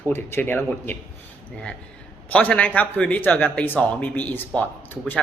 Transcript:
พูดถึงชื่อนี้แล้วหงุดหงิดนะฮะเพราะฉะนั้นครับ คืนนี้เจอกันตี 2มี beIN Sport True Vision.